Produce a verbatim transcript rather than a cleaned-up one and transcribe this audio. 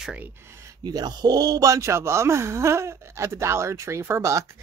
Tree. You get a whole bunch of them at the Dollar Tree for a buck.